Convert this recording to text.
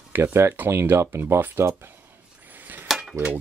Get that cleaned up and buffed up. We'll